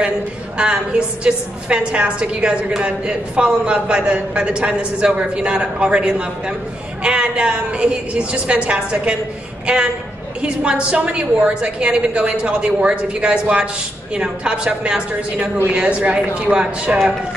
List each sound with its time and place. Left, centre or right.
0.6 s a woman's voice: centre
10.4 s a woman's voice: right